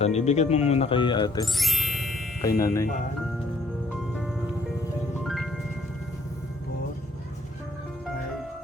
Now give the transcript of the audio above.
Ibigay mo muna kay ate. Kay nanay. 1, 3, 4, 5.